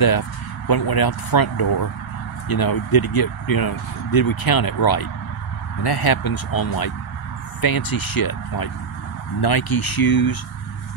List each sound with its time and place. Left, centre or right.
0.0 s speech: left